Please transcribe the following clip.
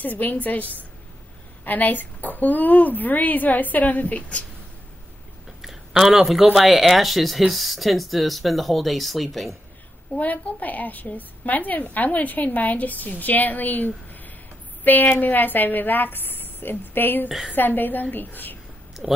His wings are just a nice cool breeze where I sit on the beach. I don't know. If we go by Ash's, his tends to spend the whole day sleeping. When I go by Ash's, I'm going to train mine just to gently fan me as I relax and sunbathe on the beach.